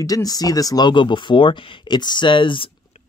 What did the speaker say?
You didn't see this logo before. It says